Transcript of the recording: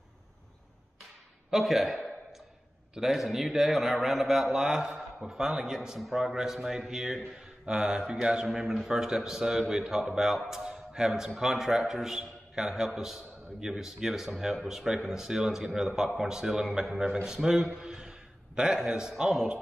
Okay, today's a new day on our roundabout life. We're finally getting some progress made here. If you guys remember in the first episode, we had talked about having some contractors kind of help us, give us some help with scraping the ceilings, getting rid of the popcorn ceiling, making everything smooth. That has almost